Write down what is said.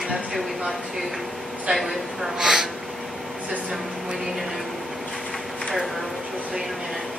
That's who we'd like to stay with for our system. We need a new server, which we'll see in a minute.